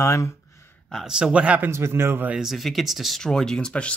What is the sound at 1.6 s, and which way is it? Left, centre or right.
Speech, right.